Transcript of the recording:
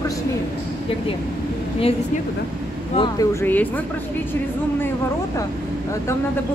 Прошли. Я где? Меня здесь нету, да? Вот ты уже есть. Мы прошли через умные ворота. Там надо было.